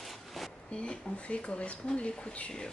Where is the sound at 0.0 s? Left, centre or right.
Centre.